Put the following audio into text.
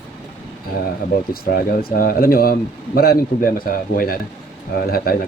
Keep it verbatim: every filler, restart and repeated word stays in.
Uh, about the struggles. Uh, alam nyo, um, maraming problema sa buhay natin. Uh, lahat tayo.